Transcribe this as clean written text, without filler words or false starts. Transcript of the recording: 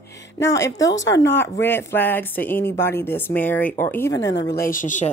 Now, if those are not red flags to anybody that's married or even in a relationship,